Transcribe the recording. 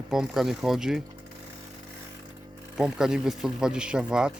Pompka nie chodzi. Pompka niby 120 W.